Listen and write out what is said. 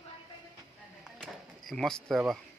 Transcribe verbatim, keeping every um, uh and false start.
हे मस्त आहे बा.